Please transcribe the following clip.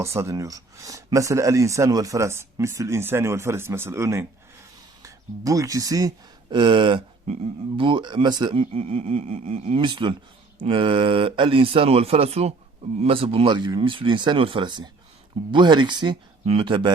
Deniyor. Mesela el insan vel feres, mislül insani vel feres mesela örneğin. Bu ikisi bu mesela mislün el insan vel feresu mesela bunlar gibi mislül insani vel feresi. Bu her ikisi.